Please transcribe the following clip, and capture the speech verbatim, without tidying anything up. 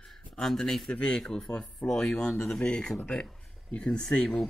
Underneath the vehicle, if I fly you under the vehicle a bit, you can see we'll